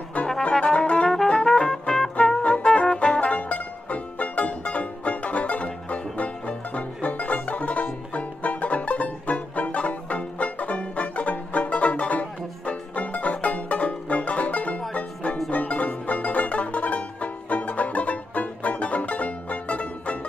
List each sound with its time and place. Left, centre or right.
0.4 s brass instrument: left
1.1 s music: centre
2.4 s music: left